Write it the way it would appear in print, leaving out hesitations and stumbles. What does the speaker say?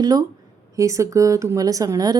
हे सगळं तुम्हाला सांगणार.